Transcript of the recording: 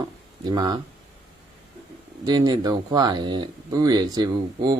ဒီမှာ 1 2 3ခွတယ်သူ့ရဲ့ရှေ့ဘူး9။